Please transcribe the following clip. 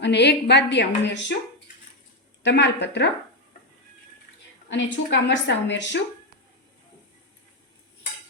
અને એક બાદિયા ઉમેરશું, તમાલપત્ર અને છૂકા મરચાં ઉમેરશું.